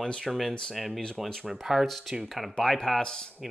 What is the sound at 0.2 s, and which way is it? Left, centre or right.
Speech, centre.